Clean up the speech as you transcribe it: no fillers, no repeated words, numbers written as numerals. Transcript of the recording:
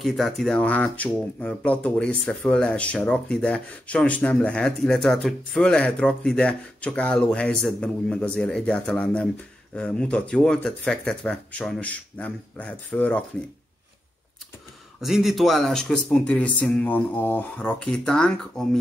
Rakétát ide a hátsó plató részre föl lehessen rakni, de sajnos nem lehet, illetve hát, hogy föl lehet rakni, de csak álló helyzetben, úgy meg azért egyáltalán nem mutat jól, tehát fektetve sajnos nem lehet fölrakni. Az indítóállás központi részén van a rakétánk, ami